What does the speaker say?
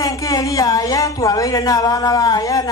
Enkeri yaye twabeire na abana baye.